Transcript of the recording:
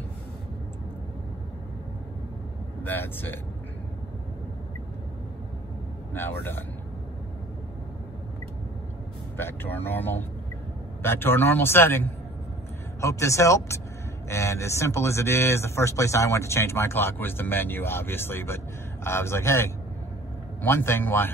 That's it. Now we're done. Back to our normal setting. Hope this helped. And as simple as it is, the first place I went to change my clock was the menu, obviously. But I was like, hey, one thing, why?